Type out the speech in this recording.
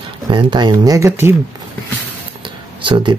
Meron tayong negative. So,